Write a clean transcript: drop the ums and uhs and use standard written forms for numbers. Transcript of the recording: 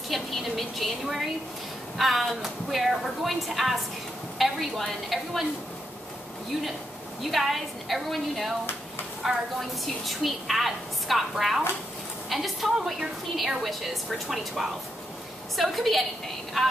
Campaign in mid-January, where we're going to ask everyone you know, you guys and everyone you know are going to tweet at Scott Brown and just tell him what your clean air wish is for 2012. So it could be anything.